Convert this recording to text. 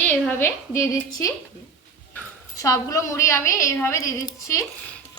এভাবে দিয়ে দিচ্ছি। সবগুলো মুড়ি আমি এইভাবে দিয়ে দিচ্ছি।